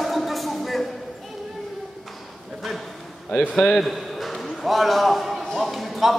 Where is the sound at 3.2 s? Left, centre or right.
Left.